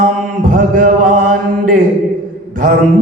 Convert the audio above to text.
ഭഗവാന്റെ.